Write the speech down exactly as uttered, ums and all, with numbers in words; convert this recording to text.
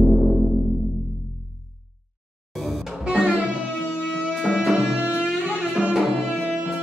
(no speech)